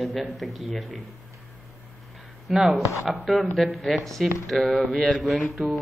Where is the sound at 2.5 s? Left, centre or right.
Centre.